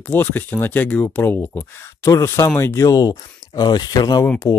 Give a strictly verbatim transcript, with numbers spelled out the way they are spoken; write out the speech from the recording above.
Плоскости натягиваю проволоку. То же самое делал э, с черновым полом.